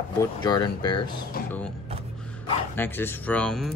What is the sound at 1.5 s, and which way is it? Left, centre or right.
Speech, centre.